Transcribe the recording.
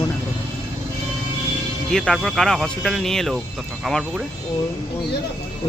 দিয়ে তারপর কারা হসপিটালে নিয়ে এলো কামারপুকুরে? ও।